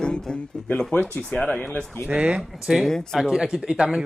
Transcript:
Que lo puedes chisear ahí en la esquina, ¿no? Sí, aquí, y también.